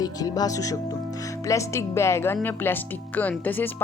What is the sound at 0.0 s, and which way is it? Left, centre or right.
Speech, centre.